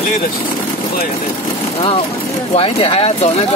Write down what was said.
累的，然后晚一点还要走那个。